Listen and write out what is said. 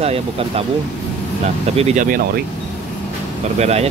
Ya, bukan tabung. Nah, tapi dijamin ori. Perbedaannya.